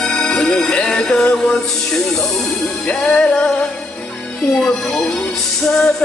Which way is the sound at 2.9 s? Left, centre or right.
Centre.